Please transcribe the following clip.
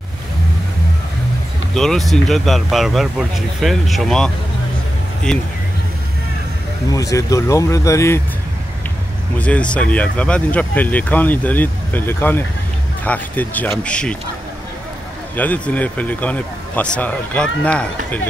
درست اینجا در برابر برج ایفل شما این موزه دولوم رو دارید، موزه انسانیت، و بعد اینجا پلکانی دارید، پلکان تخت جمشید. یادتونه پلکان پاسارگاد؟ نه.